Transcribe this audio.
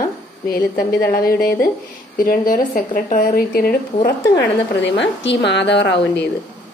വേലുത്തമ്പി ദളവയുടേത്. തിരുവനന്തപുരം സെക്രട്ടേറിയറ്റിനോട് പുറത്ത് കാണുന്ന പ്രതിമ ടി മാധവറാവുവിന്റേത്.